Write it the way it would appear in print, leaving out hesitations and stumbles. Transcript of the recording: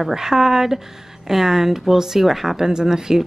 Ever had, and we'll see what happens in the future.